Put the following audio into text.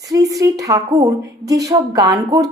শ্রী শ্রী ঠাকুর যেসব গান।